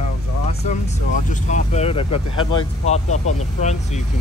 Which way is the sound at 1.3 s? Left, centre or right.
Centre.